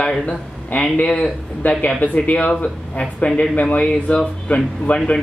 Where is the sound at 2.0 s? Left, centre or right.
Left.